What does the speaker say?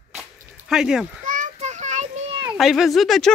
Haide! Ai văzut, dar ce-o